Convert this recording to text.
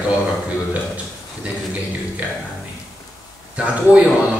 Arra küldött, hogy nekünk együtt kell menni. Tehát olyan